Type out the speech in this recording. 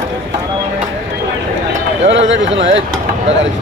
এবার কিছু না, এই।